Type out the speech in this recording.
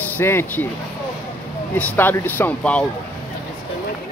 Vicente, estado de São Paulo.